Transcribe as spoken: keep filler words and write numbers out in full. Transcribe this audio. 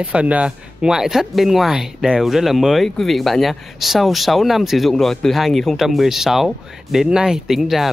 Phần uh, ngoại thất bên ngoài đều rất là mới quý vị và các bạn nhé. Sau sáu năm sử dụng rồi, từ hai nghìn không trăm mười sáu đến nay tính ra.